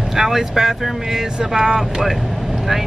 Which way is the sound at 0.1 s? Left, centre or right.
Centre.